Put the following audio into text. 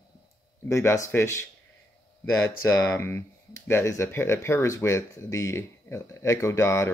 Billy Bass Fish that pairs with the Echo Dot.